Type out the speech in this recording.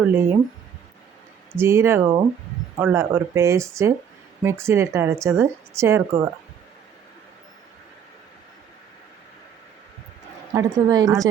ഉള്ളിയും ജീരകവും ഉള്ള ഒരു പേസ്റ്റ് മിക്സിയിലിട്ട് അരച്ചത് ചേർക്കുക. അടുത്തതായി.